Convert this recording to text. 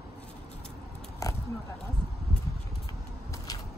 Do you know what that was?